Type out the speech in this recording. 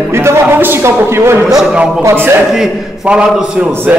Então vamos esticar um pouquinho hoje, então? Vamos esticar um pouquinho. Pode ser? É que falar do seu Zé.